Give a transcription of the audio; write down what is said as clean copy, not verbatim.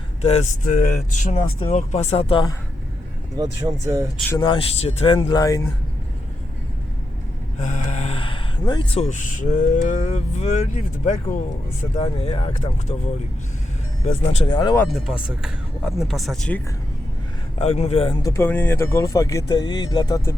To jest 13 rok Passata 2013 Trendline. No i cóż, w liftbacku, sedanie, jak tam kto woli, bez znaczenia, ale ładny pasek, ładny pasacik. A jak mówię, dopełnienie do Golfa GTI dla taty.